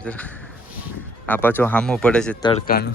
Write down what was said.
આ પાછું હામું પડે છે તડકાનું.